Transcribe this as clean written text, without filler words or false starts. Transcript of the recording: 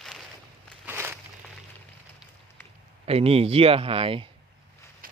ไอ้นี่เหยื่อหาย